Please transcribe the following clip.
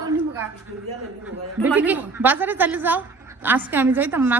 বেটি কি বাজারে তাহলে যাও, আজকে আমি যাইতাম না।